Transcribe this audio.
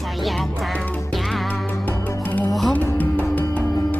Ho hum.